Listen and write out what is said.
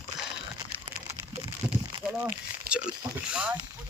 চলো। চলো।